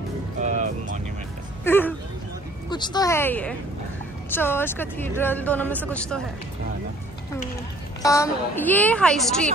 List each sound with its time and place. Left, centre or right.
0.4 s music: right
1.6 s music: centre
2.7 s a woman's voice: centre
8.0 s a woman's voice: centre